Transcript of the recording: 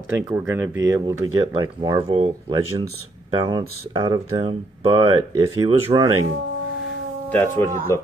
Think we're going to be able to get like Marvel Legends balance out of them, but if he was running, that's what he'd look.